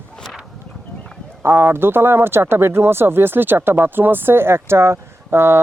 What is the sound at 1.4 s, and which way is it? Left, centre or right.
Speech, right.